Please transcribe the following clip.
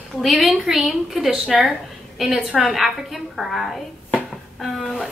Leave-in cream conditioner, and it's from African Pride.